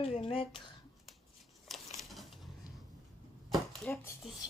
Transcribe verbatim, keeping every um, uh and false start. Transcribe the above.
Je vais mettre la petite essuie.